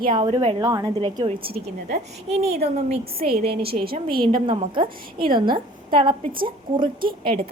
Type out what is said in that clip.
ആ ഒരു വെള്ളമാണ് ഇതിലേക്ക് ഒഴിച്ചിരിക്കുന്നത്. ഇനി ഇതൊന്ന് മിക്സ് ചെയ്തതിന് ശേഷം വീണ്ടും നമുക്ക് ഇതൊന്ന് തിളപ്പിച്ച് കുറുക്കി എടുക്കാം.